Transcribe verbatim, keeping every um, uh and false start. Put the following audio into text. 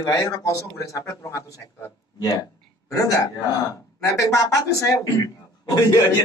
Wae rekoso golek sapi telung atus seket. Iya. Bener enggak? Iya. Nek ping papat wis sewu. Oh iya iya.